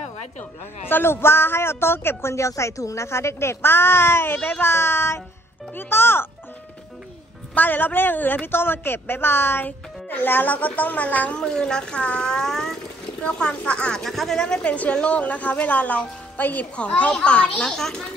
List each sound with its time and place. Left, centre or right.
0.4 s a man's voice: left
7.5 s a woman's voice: left
11.3 s a woman's voice: centre